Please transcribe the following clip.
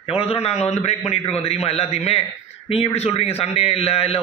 எவ்வளோ தூரம் நாங்கள் வந்து பிரேக் பண்ணிட்டு இருக்கோம் தெரியுமா எல்லாத்தையுமே. நீங்கள் எப்படி சொல்கிறீங்க சண்டே இல்லை இல்லை?